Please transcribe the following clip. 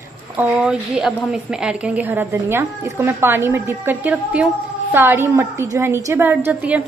और ये अब हम इसमें ऐड करेंगे हरा धनिया। इसको मैं पानी में डिप करके रखती हूँ, सारी मिट्टी जो है नीचे बैठ जाती है।